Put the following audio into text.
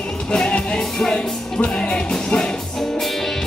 Penetrate, penetrate.